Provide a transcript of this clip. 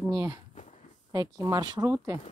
Такие маршруты.